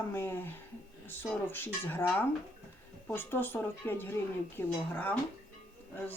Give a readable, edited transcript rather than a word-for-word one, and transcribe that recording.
46 грам, по 145 гривень кілограм.